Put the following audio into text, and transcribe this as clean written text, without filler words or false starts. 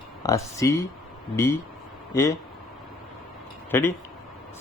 આ CDA, ready?